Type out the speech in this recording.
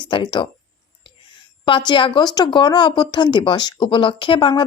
বিস্তারিত। 5ই আগস্ট গণ অভ্যুত্থান দিবস উপলক্ষে বাংলাদেশ।